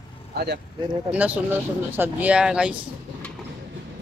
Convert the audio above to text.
आजा। इतना सुंदर सुंदर सब्जियां है गाइस।